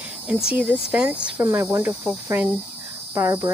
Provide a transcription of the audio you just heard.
And see this fence from my wonderful friend Barbara.